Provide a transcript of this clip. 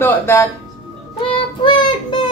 Out that we're pregnant.